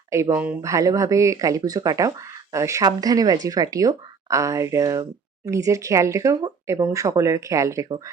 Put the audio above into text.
এবং ভালোভাবে কালী পুজো কাটাও, সাবধানে বাজি ফাটিও, আর নিজের খেয়াল রেখো এবং সকলের খেয়াল রেখো।